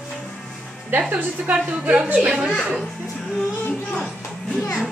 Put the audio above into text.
Дехто вже цю карту вибирав.